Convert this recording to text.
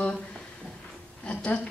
Etter.